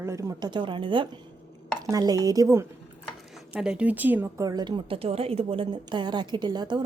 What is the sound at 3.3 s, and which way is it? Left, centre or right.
A woman's voice, centre.